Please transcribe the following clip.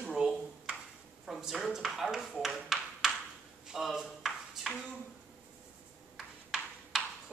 Integral from 0 to pi over 4 of 2.